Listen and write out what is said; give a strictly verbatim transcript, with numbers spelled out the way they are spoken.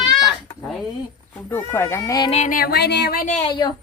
ปาก ใช่ กูดูข่อยกันแน่แน่แน่ไว้แน่ไว้แน่อยู่